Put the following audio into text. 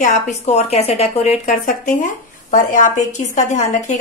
आप इसको और कैसे डेकोरेट कर सकते हैं, पर आप एक चीज का ध्यान रखिएगा।